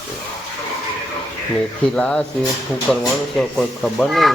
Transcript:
મેથી લાવે છે, શું કરવાનું છે કોઈ ખબર નહીં.